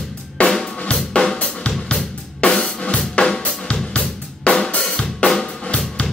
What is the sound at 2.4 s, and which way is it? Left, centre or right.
Drum kit, left.